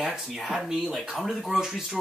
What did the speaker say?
ex and you had me like come to the grocery store.